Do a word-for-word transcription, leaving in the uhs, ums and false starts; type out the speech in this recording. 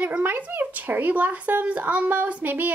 It reminds me of cherry blossoms almost. Maybe.